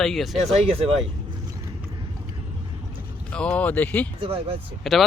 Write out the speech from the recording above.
গেছে। পেঁচাই গেছে ভাই। ও দেখি। ভাই বাজছে। এটা।